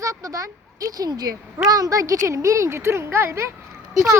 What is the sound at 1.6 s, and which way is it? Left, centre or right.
Speech, right.